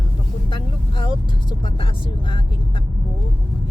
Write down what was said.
Papuntang lookout, so pataas yung aking takbo. Kung.